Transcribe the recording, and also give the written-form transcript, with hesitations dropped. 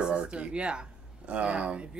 Hierarchy. Yeah. If